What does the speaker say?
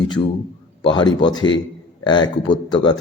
নিচু পাহাড়ি পথে এক উপত্যকা।